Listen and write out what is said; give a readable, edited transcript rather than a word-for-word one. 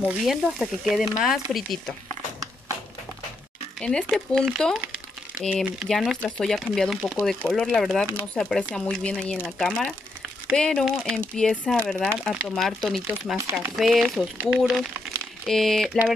Moviendo hasta que quede más fritito. En este punto ya nuestra soya ha cambiado un poco de color, la verdad no se aprecia muy bien ahí en la cámara, pero empieza, ¿verdad?, a tomar tonitos más cafés, oscuros. La verdad.